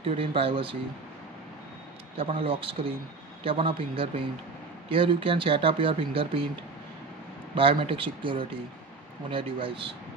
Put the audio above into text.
Security and privacy. Tap on a lock screen. Tap on a fingerprint. Here you can set up your fingerprint biometric security on your device.